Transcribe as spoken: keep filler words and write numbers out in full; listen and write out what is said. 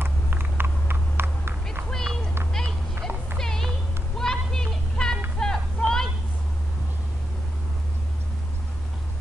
Between H and C, working canter right.